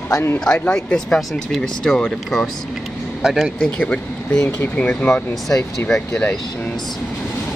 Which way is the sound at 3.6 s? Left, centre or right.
Centre.